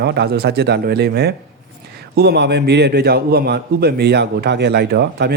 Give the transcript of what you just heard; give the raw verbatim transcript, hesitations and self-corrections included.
နော်ဒါဆိုစာကျက်တာလွယ်လိမ့်မယ်ဥပမာပဲမေးတဲ့အတွက်ကြောင့်ဥပမာဥပမေယကိုထားခဲ့လိုက်တော့ဒါ။